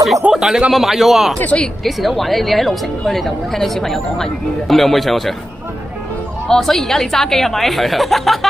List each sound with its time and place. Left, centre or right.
0.3 s speech: centre
1.4 s speech: left
1.9 s speech: centre
6.4 s speech: centre